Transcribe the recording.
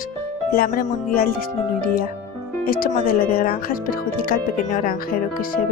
el hambre mundial disminuiría. Este modelo de granjas perjudica al pequeño granjero que se ve.